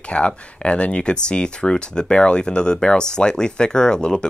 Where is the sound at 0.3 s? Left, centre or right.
Left.